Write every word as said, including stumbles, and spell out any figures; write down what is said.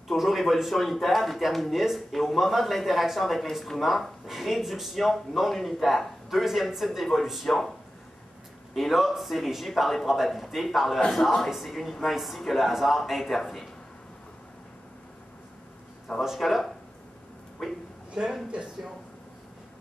Toujours évolution unitaire, déterminisme, et au moment de l'interaction avec l'instrument, réduction non unitaire. Deuxième type d'évolution. Et là, c'est régi par les probabilités, par le hasard, et c'est uniquement ici que le hasard intervient. Ça va jusque-là? Oui? J'ai une question.